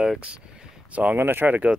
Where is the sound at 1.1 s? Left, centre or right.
Right.